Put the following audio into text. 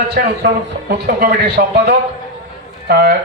উৎসব কমিটির সম্পাদক।